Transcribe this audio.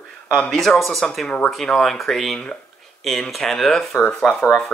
These are also something we're working on creating in Canada for Flat4 Off.